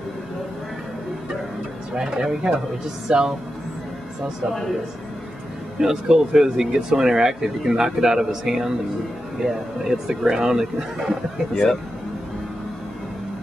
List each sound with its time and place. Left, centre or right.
2.0 s speech: centre
5.8 s speech: centre
11.5 s speech: centre